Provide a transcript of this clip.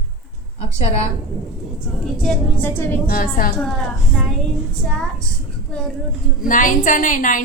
Akshara. Teacher, मी त्याच्यापेक्षा हा, सांग. नाईनचा स्क्वेअर रूट घेऊ. नाईनचा नाही, नाईन.